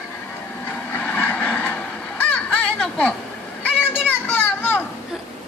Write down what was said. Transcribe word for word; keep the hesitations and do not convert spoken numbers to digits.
Ah, ano po? Anong ginagawa mo?